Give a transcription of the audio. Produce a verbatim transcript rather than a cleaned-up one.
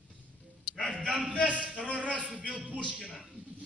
Как Дантес второй раз убил Пушкина.